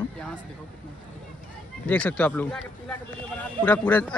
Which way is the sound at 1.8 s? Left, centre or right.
Centre.